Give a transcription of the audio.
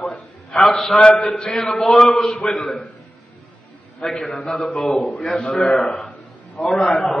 Outside the tent, a boy was whittling, making another bow, another Yes, sir. arrow. All right.